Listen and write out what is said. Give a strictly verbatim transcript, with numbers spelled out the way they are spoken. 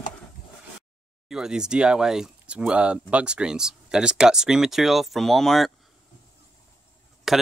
You are these D I Y uh, bug screens. I just got screen material from Walmart, cut